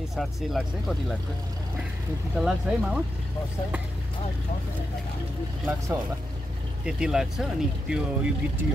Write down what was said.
700 लाग्छ है, कति लाग्छ? त्यति त लाग्छ है मामा, लाग्छ होला, त्यति लाग्छ। अनि त्यो यो गिटी।